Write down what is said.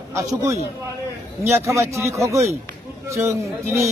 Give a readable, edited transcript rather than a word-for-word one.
Achugwi wngya khe ba chirikhogwi chwng tini.